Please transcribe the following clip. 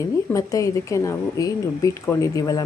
ಮತ್ತು ಇದಕ್ಕೆ ನಾವು ಏನು ರುಬ್ಬಿಟ್ಕೊಂಡಿದ್ದೀವಲ್ಲ.